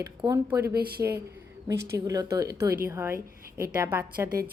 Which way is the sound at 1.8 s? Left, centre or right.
Centre.